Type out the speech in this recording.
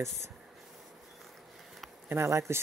And I like the